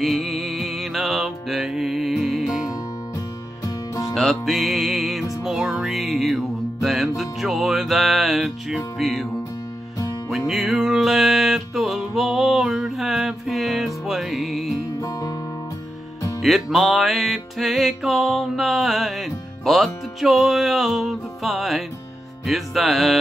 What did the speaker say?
Of day. 'Cause nothing's more real than the joy that you feel when you let the Lord have his way. It might take all night, but the joy of the fight is that.